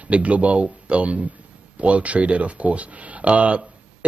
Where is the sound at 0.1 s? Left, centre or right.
Right.